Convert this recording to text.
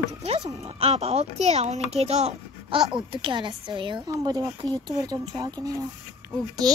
누구야 정말? 아, 마법지에 나오는 걔죠. 아, 어떻게 알았어요? 아, 뭐 내가 그 유튜브를 좀 좋아하긴 해요. 오케이.